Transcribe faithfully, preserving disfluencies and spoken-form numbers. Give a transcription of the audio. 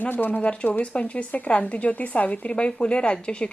दोन हजार चोवीस पंचवीसचे क्रांतीज्योती सावित्रीबाई फुले राज्य शिक्षण.